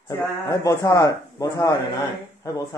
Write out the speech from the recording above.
彼无吵啦，无吵啦，奶奶，彼无吵。